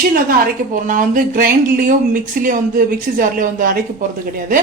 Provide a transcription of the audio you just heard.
மிஷினில் தான் அரைக்க போகிறோம். நான் வந்து கிரைண்டர்லேயோ மிக்சிலேயோ வந்து மிக்சி ஜார்லேயோ வந்து அரைக்க போகிறது கிடையாது.